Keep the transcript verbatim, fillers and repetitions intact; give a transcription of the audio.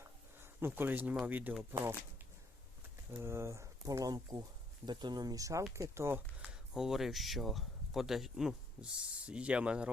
Ну, коли знімав відео про е, поломку бетономішалки, то говорив, що поде, ну, є в мене.